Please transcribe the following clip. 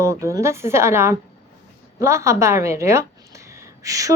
Olduğunda size alarmla haber veriyor. Şu.